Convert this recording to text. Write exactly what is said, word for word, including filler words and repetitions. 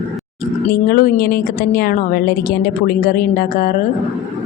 നിങ്ങളും ഇങ്ങനെയൊക്കെ തന്നെയാണോ വെള്ളരിക്കേന്റെ പുളിങ്കറി ഉണ്ടാക്കാറ്?